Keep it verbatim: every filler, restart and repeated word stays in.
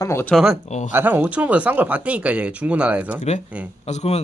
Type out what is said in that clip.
삼만 오천 원? 어. 아, 삼만 오천 원보다 싼 걸 봤다니까 이제 중고나라에서. 그래? 예. 그래서 그러면.